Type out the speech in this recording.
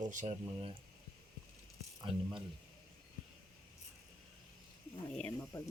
Sa mga animal. Oh, yeah, mapag.